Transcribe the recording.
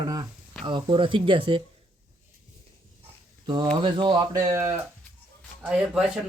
આવા કોરા થઈ ગયા છે. તો હવે જો આપણે આ એક વાસણ.